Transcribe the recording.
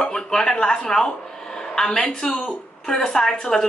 When I got the last one out, I meant to put it aside till I do